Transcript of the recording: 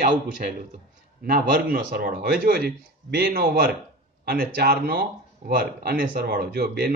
આવું પૂછાયેલું હતું, ના વર્ગનો સરવાળો. હવે જુઓ જી, 2નો વર્ગ અને 4નો વર્ગ અને સરવાળો. જો 2નો